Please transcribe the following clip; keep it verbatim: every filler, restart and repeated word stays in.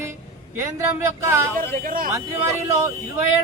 కేంద్రం యొక్క మంత్రివర్యులు ఇరవై ఏడు.